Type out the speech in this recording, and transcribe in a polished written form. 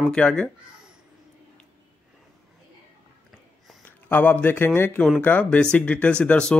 के आगे। अब आप देखेंगे कि उनका बेसिक डिटेल्स इधर शो।